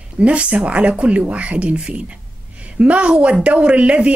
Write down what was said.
نفسه على كل واحد فينا. ما هو الدور الذي